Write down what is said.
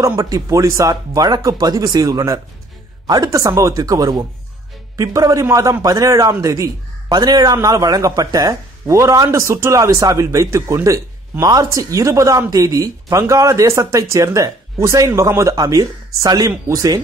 சூரம்பட்டி போலீசார் வழக்கு பதிவு செய்துள்ளனர். அடுத்த சம்பவத்திற்கு வருவோம். பிப்ரவரி மாதம் 17ஆம் தேதி 17ஆம் நாள் வழங்கப்பட்ட ஓராண்டு சுற்றுலா விசாவில் வைத்துக் கொண்டு மார்ச் 20ஆம் தேதி வங்காளதேசத்தைச் சேர்ந்த உசைன் முகமது அமீர், சலீம் உசேன்,